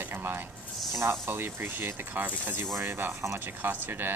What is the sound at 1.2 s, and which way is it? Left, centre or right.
Speech, right.